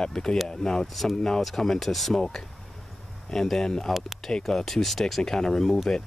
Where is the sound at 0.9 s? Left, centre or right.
Centre.